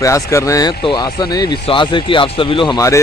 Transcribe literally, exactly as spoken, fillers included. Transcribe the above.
प्रयास कर रहे हैं। तो आशा नहीं, विश्वास है कि आप सभी लोग हमारे।